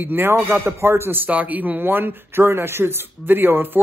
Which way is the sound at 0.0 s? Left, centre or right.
Right.